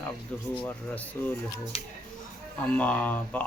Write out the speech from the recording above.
আবদুহু ওয়া রাসূলুহু। আম্মা।